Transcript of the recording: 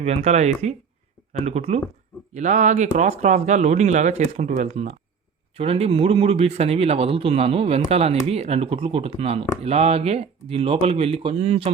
వెనకాల వేసి 2 కుట్లు ఇలాగే క్రాస్ క్రాస్గా లోడింగ్ లాగా చేసుకుంటూ వెళ్తున్నా. చూడండి, 3 3 బీట్స్ అనేవి ఇలా వదులుతున్నాను, వెనకాల అనేవి 2 కుట్లు కుట్టుతున్నాను. ఇలాగే దీని లోపలికి వెళ్ళి కొంచెం.